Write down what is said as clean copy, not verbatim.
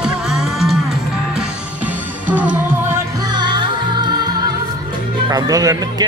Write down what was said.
ตามตัวเงิน